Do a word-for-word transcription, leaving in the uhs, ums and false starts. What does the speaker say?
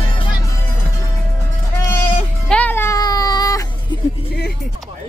Hola.